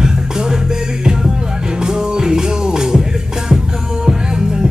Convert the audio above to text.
I told her, baby, come and rock the rodeo. Every time I come around.